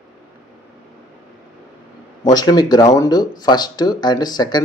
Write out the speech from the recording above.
Mostly me ground first and second.